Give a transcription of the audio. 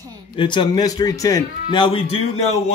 It's a mystery tin. Now we do know